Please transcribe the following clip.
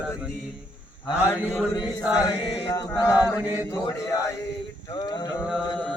आणि उर्मीस आहे तुका म्हणे थोडे आहे. विठ्ठल.